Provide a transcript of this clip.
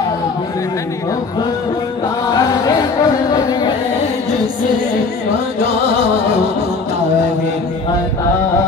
मुख्तार जिसे चाहे अता।